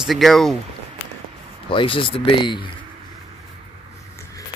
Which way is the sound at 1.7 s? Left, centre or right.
Left.